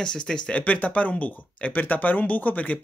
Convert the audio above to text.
A se stesse, è per tappare un buco. È per tappare un buco perché.